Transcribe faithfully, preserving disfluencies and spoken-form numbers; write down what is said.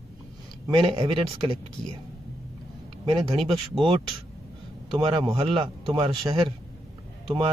मैंने evidence collect किए। मैंने धनी बख्श गोठ, तुम्हारा मोहल्ला, तुम्हारा शहर, तुम्हारा।